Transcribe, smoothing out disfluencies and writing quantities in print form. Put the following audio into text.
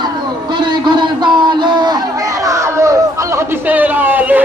ঘরে ঘরে জালো, আল্লাহ হাদিসের আলো।